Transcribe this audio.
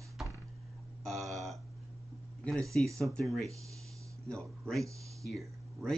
You're gonna see something right here.